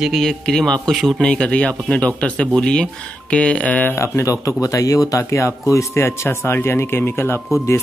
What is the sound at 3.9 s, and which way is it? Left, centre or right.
Speech, left.